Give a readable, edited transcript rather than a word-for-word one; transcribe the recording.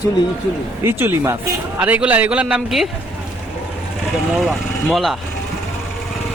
ইচুলি। ইচুলি মাছ। আর এগুলার নাম কি? মলা। মলা।